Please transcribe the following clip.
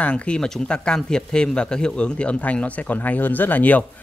Khi mà chúng ta can thiệp thêm vào các hiệu ứng thì âm thanh nó sẽ còn hay hơn rất là nhiều.